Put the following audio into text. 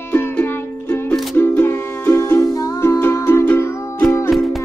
I can count on you.